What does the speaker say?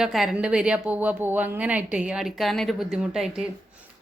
Current വരിക പോവുക പോവുക അങ്ങനെ ആയിട്ട് അടിക്കാനൊരു ബുദ്ധിമുട്ടായിട്ട്.